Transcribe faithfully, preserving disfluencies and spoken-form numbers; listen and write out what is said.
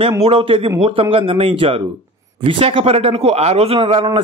మే మూడవ తేదీ ముహూర్తంగా నిర్ణయించారు. విశాఖ పర్యటనకు ఆ రోజున రానున్న